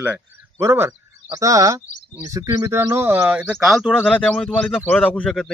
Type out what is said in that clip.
आहे, बरोबर. आता शेतकरी मित्रांनो, इथं काल तोडा झाला, त्यामुळे तुम्हाला इथं फळं दाखवू शकत नाही.